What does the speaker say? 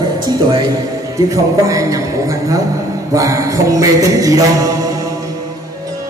Trí tuệ chứ không có ai nhập ngũ hành hết và không mê tín gì đâu.